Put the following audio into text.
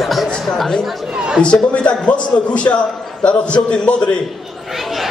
Niy? Jeszcze mōmy tak mocno kusia, zarŏz przichodzōł tyn modry.